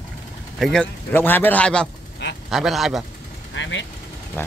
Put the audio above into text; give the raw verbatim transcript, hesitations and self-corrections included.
Hình như rộng hai mét hai vào. hai mét hai vào. hai mét.